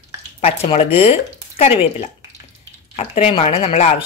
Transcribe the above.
പച്ചമുളക്, കറിവേപ്പില. അത്രയുമാണ് നമ്മൾ ആവശ്യം.